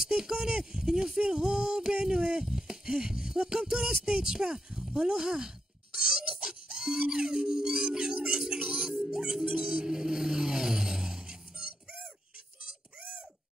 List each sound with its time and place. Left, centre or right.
0.2 s music: right
2.4 s a sound: centre
2.9 s music: right
9.5 s music: right
9.8 s vehicle: right